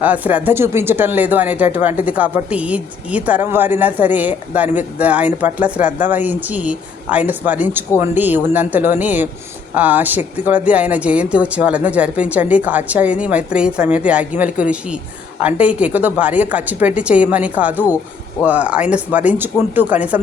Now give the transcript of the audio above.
శ్రద్ధ చూపించటం లేదు అనేటటువంటిది. కాబట్టి ఈ తరం వారినా సరే దాని మీద ఆయన పట్ల శ్రద్ధ వహించి ఆయన స్మరించుకోండి. ఉన్నంతలోనే శక్తి కొలది ఆయన జయంతి ఉత్సవాలను జరిపించండి. కాత్యాయని మైత్రేయి సమేత యాజ్ఞవల్క్య ఋషి అంటే ఇక ఏదో భారీగా ఖర్చు పెట్టి చేయమని కాదు, ఆయన స్మరించుకుంటూ కనీసం.